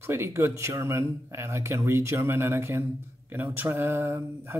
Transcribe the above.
pretty good German, and I can read German, and I can, you know, how